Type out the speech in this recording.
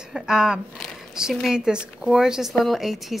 She made this gorgeous little AT.